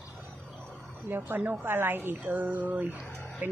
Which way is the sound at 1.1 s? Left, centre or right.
Right.